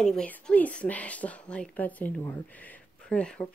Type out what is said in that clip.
Anyways, please smash the like button or